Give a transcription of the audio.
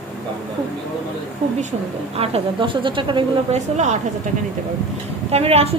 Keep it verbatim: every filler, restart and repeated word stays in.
খুব খুবই সুন্দর, আট হাজার। দশ হাজার টাকা রেগুলার প্রাইস হলো, আট হাজার টাকা নিতে পারবেন। তো আমি রাসু।